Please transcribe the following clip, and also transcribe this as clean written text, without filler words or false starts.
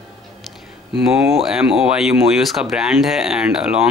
MOYU, MOYU इसका brand है and along.